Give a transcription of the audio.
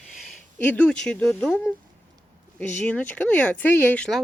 Ідучи додому, жіночка, ну це я йшла.